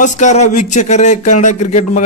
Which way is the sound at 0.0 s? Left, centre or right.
Left.